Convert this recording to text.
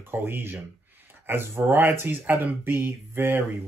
Cohesion. As Variety's Adam B. Vary.